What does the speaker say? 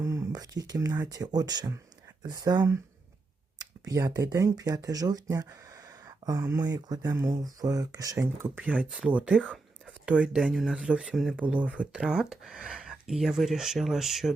В тій кімнаті. Отже, за п'ятий день, 5 жовтня, ми кладемо в кишеньку 5 злотих. В той день у нас зовсім не було витрат. І я вирішила, що